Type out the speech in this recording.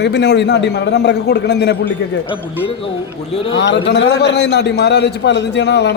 പിന്നെ ഈ നടിമാരുടെ നമ്പറൊക്കെ കൊടുക്കണം എന്തിനാ പുള്ളിക്കൊക്കെ? പുള്ളിയൊരു ആറട്ടണങ്ങളെ പറഞ്ഞ ഈ നടിമാരാലോചിച്ച് പലതും ചെയ്യണ ആളാണ്.